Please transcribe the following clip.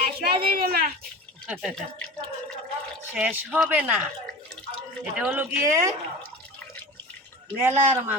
শেষ হবে না। এটা হলো গিয়ে মেলার।